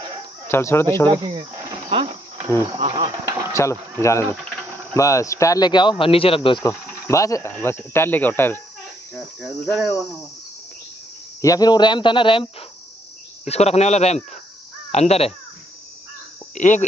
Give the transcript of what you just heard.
चलो छोड़ दो, छोड़ दो। हाँ? चलो जाने दो, बस टायर लेके आओ और नीचे रख दो इसको, बस बस टायर लेके आओ, टायर। टायर उधर है वहाँ। या फिर वो रैंप था ना, रैंप, इसको रखने वाला रैंप अंदर है एक।